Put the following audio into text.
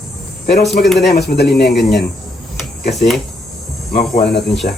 Pero mas maganda na yan, mas madali na yan ganyan. Kasi makukuha na natin siya.